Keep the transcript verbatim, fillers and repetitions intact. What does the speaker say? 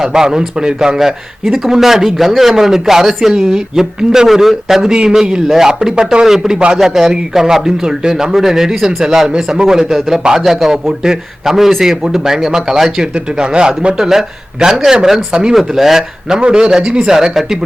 சார்பா அனௌன்ஸ் பண்ணியிருக்காங்க. இதுக்கு முன்னாடி கங்கை அமரனுக்கு அரசியல் எந்த ஒரு தகுதியுமே இல்லை, அப்படிப்பட்டவரை எப்படி பாஜக இறங்கியிருக்காங்க அப்படின்னு சொல்லிட்டு நம்மளுடைய நெட்டிசன்ஸ் எல்லாருமே சமூக வலைதளத்துல பாஜகவை போட்டு தமிழிசையை போட்டு பயங்கரமா கலாய்ச்சி எடுத்துட்டு இருக்காங்க. அது மட்டும் இல்ல, கங்கை அமரன் சமீபத்துல நம்மளுடைய ரஜினி சாரை கட்டி.